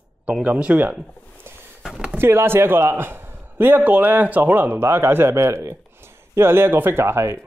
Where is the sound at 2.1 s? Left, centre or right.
Right.